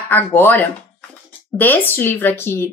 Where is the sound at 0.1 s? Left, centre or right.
Left.